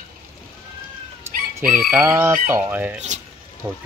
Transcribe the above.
Thiaj li tab tom thaum